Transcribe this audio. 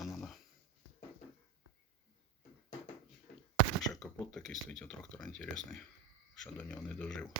Надо. Ще капот такий стоїть у трактора інтересний. Ще до нього не дожив.